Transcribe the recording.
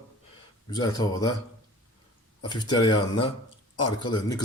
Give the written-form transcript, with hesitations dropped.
Güzel tavada hafif tereyağına arkalı önlü.